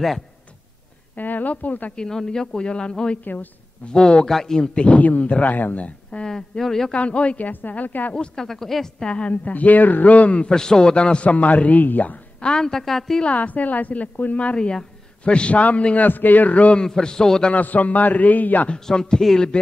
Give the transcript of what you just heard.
Rätt. Lopultakin on joku, jolla on oikeus, Våga inte hindra henne. Joka on oikeassa. Älkää uskaltako estää häntä. Ge rum för sådana som Maria. Antakaa tilaa sellaisille kuin Maria. Församlingarna ska ge rum för sådana som Maria som tillber.